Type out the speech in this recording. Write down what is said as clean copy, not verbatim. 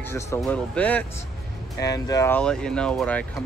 Just a little bit, and I'll let you know what I come